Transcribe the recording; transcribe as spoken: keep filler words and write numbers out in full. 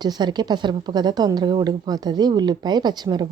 వచ్చేసరికి పెసరపప్పు కదా, తొందరగా ఉడికిపోతుంది. ఉల్లిపాయ, పచ్చిమిరప.